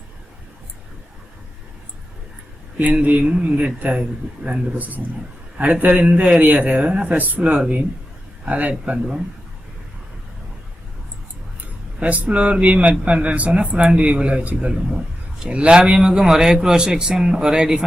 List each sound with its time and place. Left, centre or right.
2.7 s speech: right
5.8 s speech: right
11.9 s a man's voice: right